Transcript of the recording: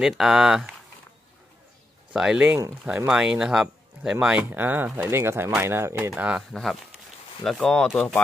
NSR สายเร่งสายไม้นะครับ สายไม้สายเร่งกับสายไม้นะครับ NSR นะครับ แล้วก็ตัวต่อไป